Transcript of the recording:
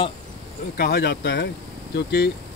कहा जाता है, क्योंकि।